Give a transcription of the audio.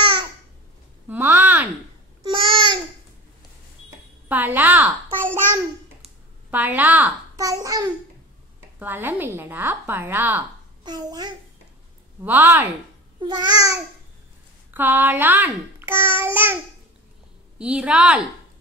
மான். மான். பலா. பழம். பழா. பழம். பழம் இல்லடா, பழா. பழம். வாள். வாள். காளான். காளான். இறால்.